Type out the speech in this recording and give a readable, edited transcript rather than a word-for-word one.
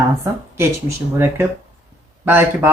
Lazım. Geçmişi bırakıp belki.